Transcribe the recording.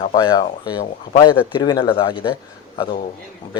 ಅಪಾಯದ ತಿರುವಿನಲ್ಲಿ ಅದಾಗಿದೆ ಅದು.